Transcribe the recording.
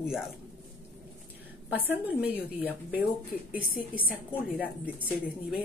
Cuidado. Pasando el mediodía, veo que esa cólera se desnivela.